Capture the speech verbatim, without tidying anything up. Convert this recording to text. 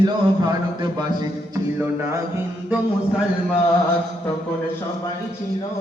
ভারতবাসী, ছিল না হিন্দু মুসলমান, তখন সবাই ছিল।